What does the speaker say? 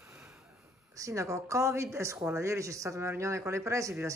Sindaco, Covid e scuola. Ieri c'è stata una riunione con le presidi, la